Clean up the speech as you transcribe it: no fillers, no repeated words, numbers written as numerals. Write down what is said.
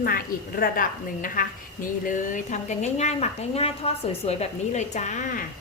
มาอีกระดับหนึ่งนะคะ นี่เลยทำกันง่ายๆ หมักง่ายๆ ทอดสวยๆ แบบนี้เลยจ้า